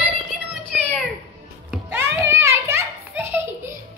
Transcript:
Daddy, get him a chair. Daddy, I can't see.